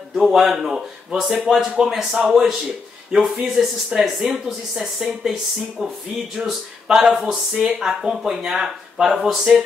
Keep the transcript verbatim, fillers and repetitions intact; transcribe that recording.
do ano. Você pode começar hoje. Eu fiz esses trezentos e sessenta e cinco vídeos para você acompanhar, para você